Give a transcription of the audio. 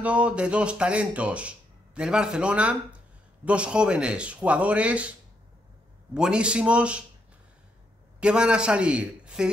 De dos talentos del Barcelona, dos jóvenes jugadores buenísimos que van a salir.